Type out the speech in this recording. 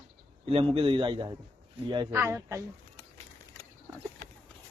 એટલે મૂકી દો, એ આવી જાય તો બીઆઈ છે. આ કલ્લુ.